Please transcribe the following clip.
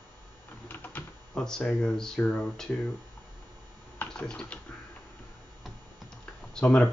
Let's say I go 0 to 50. So I'm going to